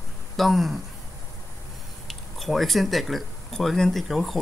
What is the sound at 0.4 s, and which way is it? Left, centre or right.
Speech, centre.